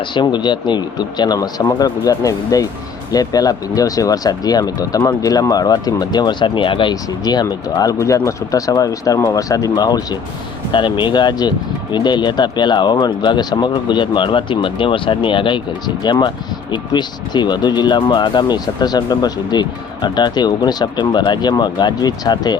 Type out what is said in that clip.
CM ગુજરાતની YouTube ચેનલમાં સમગ્ર ગુજરાતને વિદાય લે પહેલાં ભીંજવશે વરસાદ. જી હા મિત્રો, તમામ જિલ્લામાં હળવાથી મધ્યમ વરસાદની આગાહી છે. જી હા મિત્રો, હાલ ગુજરાતમાં છૂટાછવાયા વિસ્તારોમાં વરસાદી માહોલ છે, ત્યારે મેઘરાજ વિદાય લેતા પહેલાં હવામાન વિભાગે સમગ્ર ગુજરાતમાં હળવાથી મધ્યમ વરસાદની આગાહી કરી છે, જેમાં 21થી વધુ જિલ્લામાં આગામી 17 સપ્ટેમ્બર સુધી 18થી 19 સપ્ટેમ્બર રાજ્યમાં ગાજવીજ સાથે.